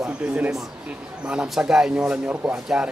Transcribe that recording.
Foot de jeunesse. Maanaam sa gars yi ñoo la ñor quoi, Thiaroye.